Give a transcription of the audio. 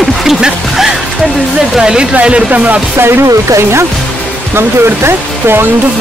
അറിയത്തില്ല. This is A trial. ഈ trial എടുത്ത് നമ്മൾ അപ്സൈഡ് പോയി കഴിഞ്ഞാൽ നമുക്ക് ഇവിടുത്തെ പോയിന്റ്.